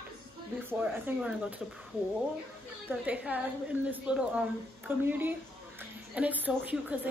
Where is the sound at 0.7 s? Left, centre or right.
Centre.